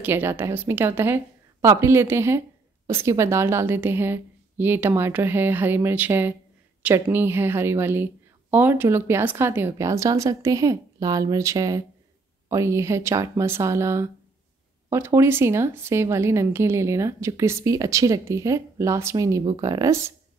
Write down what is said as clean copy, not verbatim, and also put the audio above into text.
किया जाता है। उसमें क्या होता है, पापड़ी लेते हैं, उसके ऊपर दाल डाल देते हैं, ये टमाटर है, हरी मिर्च है, चटनी है हरी वाली, और जो लोग प्याज खाते हैं वो प्याज डाल सकते हैं, लाल मिर्च है, और ये है चाट मसाला, और थोड़ी सी ना सेव वाली नमकीन ले लेना जो क्रिस्पी अच्छी लगती है। लास्ट में नींबू का रस।